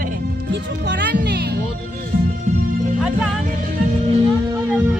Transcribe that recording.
কিছু করার নেই। আচ্ছা, আমি।